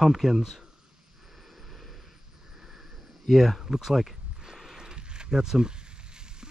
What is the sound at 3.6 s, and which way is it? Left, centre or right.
Speech, centre.